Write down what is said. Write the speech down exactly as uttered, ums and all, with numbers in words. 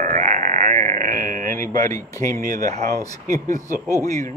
Anybody came near the house, he was always.